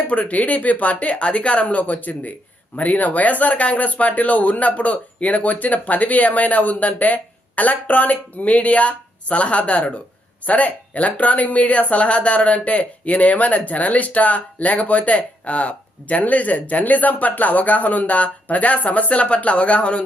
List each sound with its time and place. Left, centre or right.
0.1 s speech: left